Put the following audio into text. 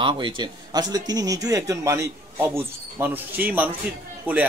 হয়েছেন। আসলে তিনি নিজেই একজন মানে অবুঝ মানুষ, সেই মানুষটির কোলে।